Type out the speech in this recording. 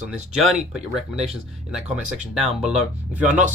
On this journey. Put your recommendations in that comment section down below. If you are not